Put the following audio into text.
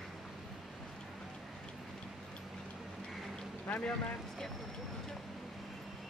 Ma'am, yeah ma'am.